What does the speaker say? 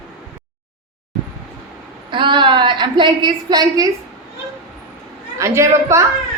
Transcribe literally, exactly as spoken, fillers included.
हा, आणि flying kiss, flying kiss. आणि जय बाप्पा.